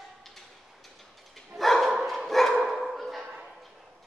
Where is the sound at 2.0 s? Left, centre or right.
Centre.